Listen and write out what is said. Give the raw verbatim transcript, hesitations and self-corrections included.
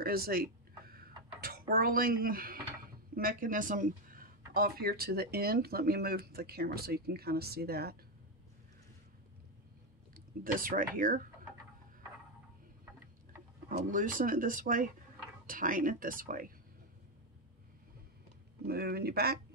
Is a twirling mechanism off here to the end. Let me move the camera so you can kind of see that. This right here. I'll loosen it this way, tighten it this way. Moving you back.